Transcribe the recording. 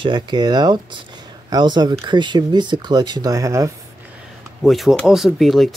Check it out. I also have a Christian music collection I have, which will also be linked.